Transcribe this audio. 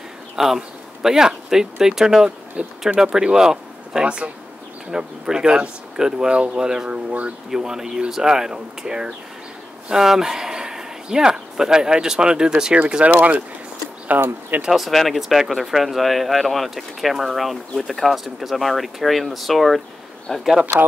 But yeah, they turned out, it turned out pretty well, I think. Awesome. Turned out pretty good. Good, well, whatever word you want to use. I don't care. Yeah, but I just want to do this here because I don't want to, until Savannah gets back with her friends, I don't want to take the camera around with the costume because I'm already carrying the sword. I've got a pouch.